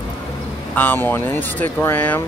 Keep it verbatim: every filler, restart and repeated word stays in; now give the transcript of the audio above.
I'm on Instagram.